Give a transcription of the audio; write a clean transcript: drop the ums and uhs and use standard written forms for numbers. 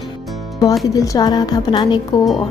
बहुत ही दिल चाह रहा था बनाने को। और।